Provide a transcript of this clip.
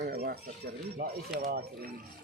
La'is ya, Mas.